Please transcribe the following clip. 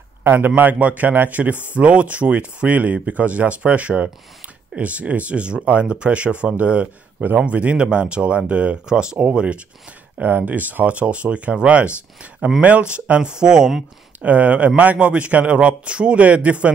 And the magma can actually flow through it freely because it has pressure, is under pressure from within the mantle and the crust over it, and it's hot also, it can rise and melt and form a magma which can erupt through the different.